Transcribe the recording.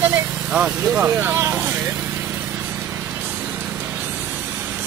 Ah, sige po.